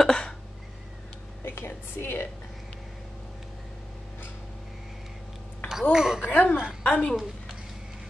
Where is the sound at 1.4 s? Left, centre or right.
Left.